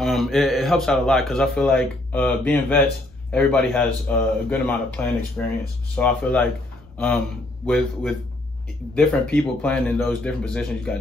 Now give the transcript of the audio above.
It helps out a lot because I feel like being vets, everybody has a good amount of playing experience. So I feel like with different people playing in those different positions, you got